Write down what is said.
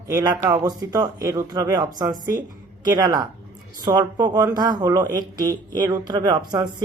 এলাকা অবস্থিত? এর উত্তর হবে অপশান সি, কেরালা। সর্পগন্ধা হলো একটি, এর উত্তর হবে অপশান সি।